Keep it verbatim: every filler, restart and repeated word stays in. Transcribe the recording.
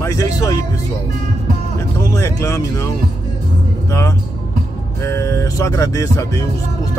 Mas é isso aí, pessoal. Então não reclame não, tá? É, só agradeça a Deus por estar.